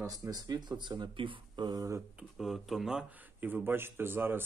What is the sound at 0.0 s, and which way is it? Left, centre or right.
Speech, right.